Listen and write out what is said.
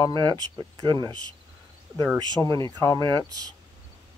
Comments, but goodness, there are so many comments.